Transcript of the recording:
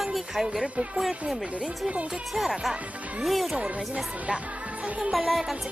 후반기 가요계를 복고 열풍에 물들인 칠공주 티아라가 미의 요정으로 변신했습니다. 상큼발랄 깜찍.